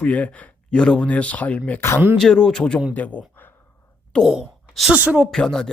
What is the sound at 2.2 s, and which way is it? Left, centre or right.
Speech, centre.